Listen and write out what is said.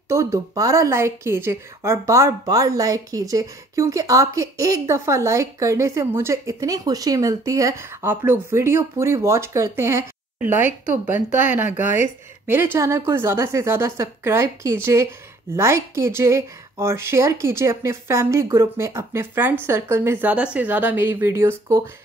तो दोबारा लाइक कीजिए और बार बार लाइक कीजिए, क्योंकि आपके एक दफ़ा लाइक करने से मुझे इतनी खुशी मिलती है। आप लोग वीडियो पूरी वॉच करते हैं, लाइक तो बनता है ना गाइस। मेरे चैनल को ज़्यादा से ज़्यादा सब्सक्राइब कीजिए, लाइक कीजिए और शेयर कीजिए अपने फैमिली ग्रुप में, अपने फ्रेंड सर्कल में ज़्यादा से ज़्यादा मेरी वीडियोस को।